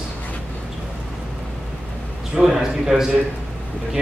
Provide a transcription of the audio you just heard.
It's really nice because it, again,